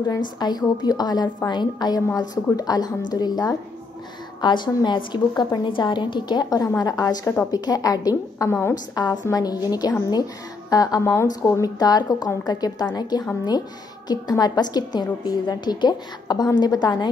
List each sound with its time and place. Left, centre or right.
0.2 s a woman's voice: left
4.4 s a woman's voice: left
8.5 s a woman's voice: left
8.9 s a woman's voice: left